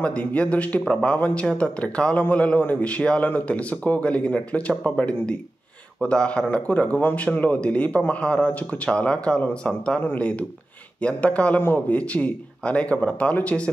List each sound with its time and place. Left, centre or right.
0.0 s speech: centre